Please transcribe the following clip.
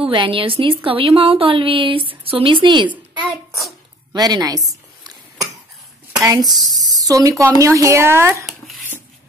When you sneeze, cover your mouth always. Somi sneeze. Very nice. And Somi, comb your hair.